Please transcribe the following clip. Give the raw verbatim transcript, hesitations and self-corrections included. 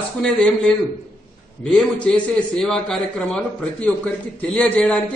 దాచుకునేది ఏం లేదు. మేము చేసే సేవా కార్యక్రమాలు ప్రతి ఒక్కరికి తెలియజేయడానికి.